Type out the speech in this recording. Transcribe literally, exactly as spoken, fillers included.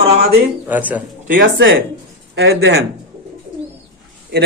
মাদি। আচ্ছা ঠিক আছে, এই দেখেন।